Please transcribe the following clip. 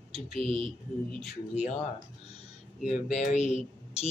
to be who you truly are. You're very